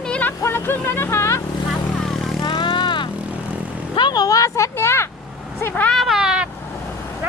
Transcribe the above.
นี้รับคนละครึ่งด้วยนะคะ รับค่ะ เท่ากับว่าเซ็ตเนี้ย15 บาท